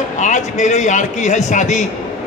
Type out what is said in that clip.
आज मेरे यार की है शादी।